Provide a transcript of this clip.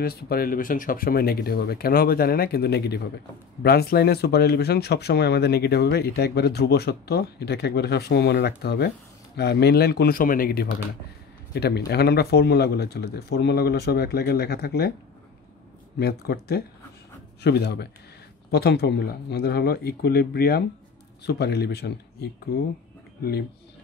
Super elevation সবসময় negative হবে। কেন হবে জানি না, কিন্তু নেগেটিভ হবে। ব্রাঞ্চ লাইনের সুপার এলিভেশন সবসময় আমাদের নেগেটিভ হবে, এটা একবারে ধ্রুব সত্য, এটাকে একবারে সবসময় মনে রাখতে হবে। আর মেইন লাইন কোনো সময় নেগেটিভ হবে না, এটা মেইন। এখন আমরা ফর্মুলাগুলো চলে যাই। ফর্মুলাগুলো সব এক লাইনে লেখা থাকলে ম্যাথ করতে সুবিধা হবে। প্রথম ফর্মুলা আমাদের হলো equilibrium super elevation.